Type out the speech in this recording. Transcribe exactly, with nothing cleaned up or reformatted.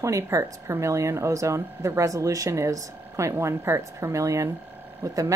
twenty parts per million ozone. The resolution is zero point one parts per million. With the